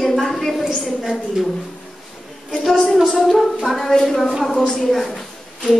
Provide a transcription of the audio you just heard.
El más representativo. Entonces nosotros van a ver que vamos a considerar que